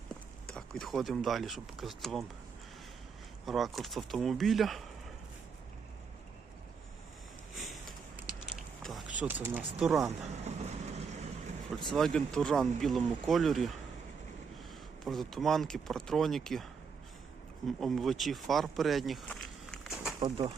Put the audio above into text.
Так, відходимо далі, щоб показати вам ракурс автомобіля. Так, що це у нас? Туран. Volkswagen Touran в білому кольорі. Протитуманки, партроніки, омивачі фар передніх. Правда,